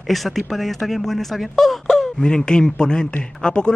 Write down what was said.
Esa tipa de allá está bien buena, está bien. Miren qué imponente. ¿A poco no?